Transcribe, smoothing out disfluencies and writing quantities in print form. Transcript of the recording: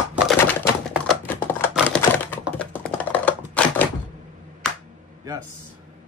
Yes.